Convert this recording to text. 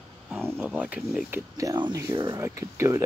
I don't know if I could make it down here. I could go